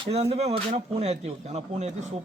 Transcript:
இது வந்துமே பார்த்தீங்கன்னா பூனே ஏற்றி, ஓகே. ஆனால் பூனே ஏற்றி.